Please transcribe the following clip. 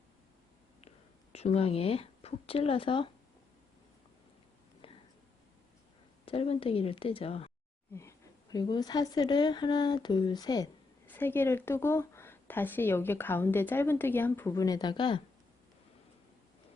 중앙에 푹 찔러서 짧은뜨기를 뜨죠. 그리고 사슬을 하나, 둘, 셋, 세 개를 뜨고 다시 여기 가운데 짧은뜨기 한 부분에다가.